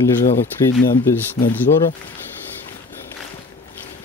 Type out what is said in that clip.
Лежала 3 дня без надзора.